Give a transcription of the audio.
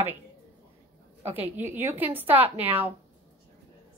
Okay, you can stop now.